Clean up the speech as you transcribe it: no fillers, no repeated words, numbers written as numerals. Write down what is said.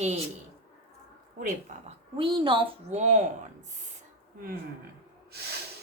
ওরে বাবা, queen of wands.